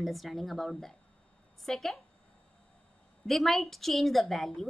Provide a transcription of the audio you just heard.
Understanding about that. Second, they might change the value.